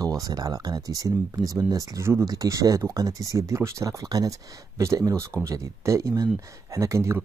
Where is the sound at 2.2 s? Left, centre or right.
Right.